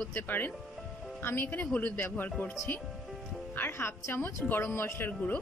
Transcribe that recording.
করতে পারেন। আমি এখানে হলুদ ব্যবহার করছি। আর হাফ চামচ গরম মশলার গুঁড়ো।